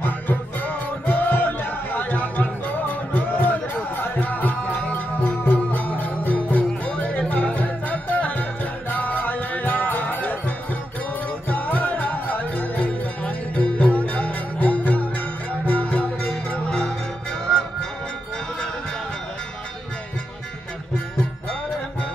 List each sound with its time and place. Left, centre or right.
0.0 s music: left
11.4 s music: left